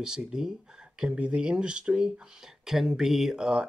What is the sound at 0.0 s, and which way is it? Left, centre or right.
Speech, centre.